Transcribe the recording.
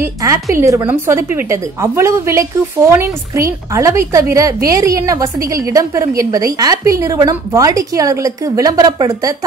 Apple நிறுவனம் சொதப்பிவிட்டது. அவ்வளவு விலைக்கு போனின் ஸ்கிரீன் அளவை தவிர வேறு என்ன வசதிகள் இடம்பெறும் என்பதை ஆப்பிள் நிறுவனம் வாடிக்கையாளர்களுக்கு விளம்பரப்படுத்த.